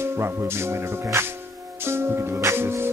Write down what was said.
Rock with me a minute, okay? We can do it like this.